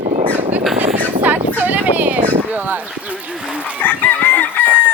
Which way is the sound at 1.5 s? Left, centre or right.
Right.